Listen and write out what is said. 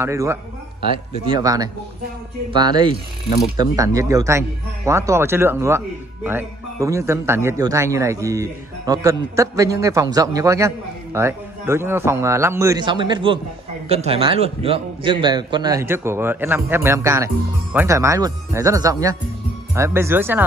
Đây đúng không ạ? Đấy, được tín hiệu vào này. Và đây là một tấm tản nhiệt điều thanh quá to và chất lượng đúng không ạ? Đấy, với những tấm tản nhiệt điều thanh như này thì nó cân tất với những cái phòng rộng như các bác nhé. Đấy, đối với những cái phòng 50 đến 60 mét vuông cân thoải mái luôn đúng không? Riêng về con hình thức của S5 F15K này có anh thoải mái luôn. Đấy, rất là rộng nhé. Đấy, bên dưới sẽ là.